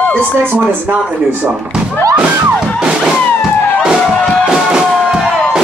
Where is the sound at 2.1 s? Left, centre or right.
Centre.